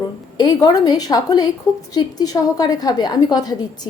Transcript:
এই গরমে সকলেই খুব তৃপ্তি সহকারে খাবে, আমি কথা দিচ্ছি।